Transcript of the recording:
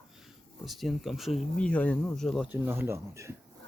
По стінкам щось бігає, ну, желательно глянути.